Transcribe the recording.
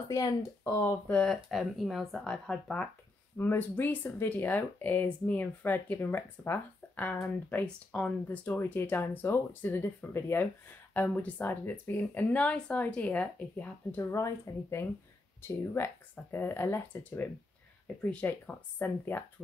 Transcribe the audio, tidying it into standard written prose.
That's the end of the emails that I've had back. My most recent video is me and Fred giving Rex a bath, and based on the story Dear Dinosaur, which is in a different video, we decided it's been a nice idea if you happen to write anything to Rex, like a letter to him. I appreciate you can't send the actual